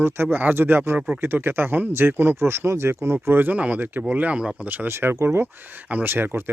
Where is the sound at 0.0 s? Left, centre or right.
Right.